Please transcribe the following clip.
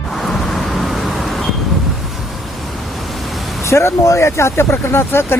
शरद मोहोळ याच्या हत्या प्रकरणाचं.